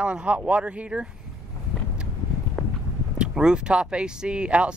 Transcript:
Hot water heater, rooftop AC,